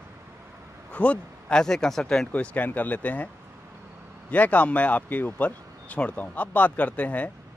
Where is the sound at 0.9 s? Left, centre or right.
Centre.